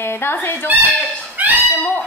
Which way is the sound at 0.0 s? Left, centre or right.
Left.